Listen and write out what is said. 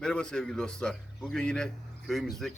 Merhaba sevgili dostlar. Bugün yine köyümüzde.